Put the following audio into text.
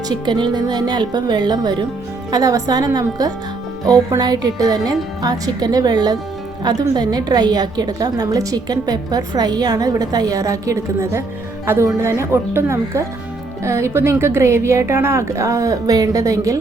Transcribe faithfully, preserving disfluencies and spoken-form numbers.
ചിക്കനിൽ നിന്ന് തന്നെ അല്പം വെള്ളം വരും. അത് അവസാനം നമുക്ക് ഓപ്പണായിട്ടിട്ട് തന്നെ ആ ചിക്കന്റെ വെള്ളം അതും തന്നെ ഡ്രൈ ആക്കിയെടുക്കാം. നമ്മൾ chicken pepper fry ആണ് ഇവിടെ തയ്യാറാക്കി എടുക്കുന്നത്. അതുകൊണ്ട് തന്നെ ഒട്ടും നമുക്ക് ഇപ്പോൾ നിങ്ങൾക്ക് ഗ്രേവി ആയിട്ടാണ് വേണ്ടതെങ്കിൽ.